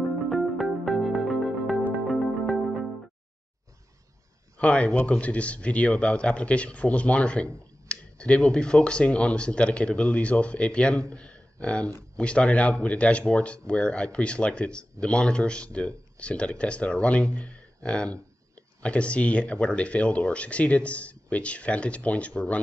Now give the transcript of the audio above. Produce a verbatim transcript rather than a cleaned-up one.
Hi, welcome to this video about application performance monitoring. Today we'll be focusing on the synthetic capabilities of A P M. Um, we started out with a dashboard where I pre-selected the monitors, the synthetic tests that are running. Um, I can see whether they failed or succeeded, which vantage points were running.